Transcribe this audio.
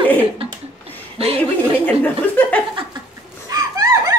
Bởi vì quý vị hãy nhìn thử xem.